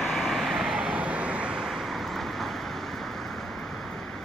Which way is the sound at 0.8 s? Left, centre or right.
Right.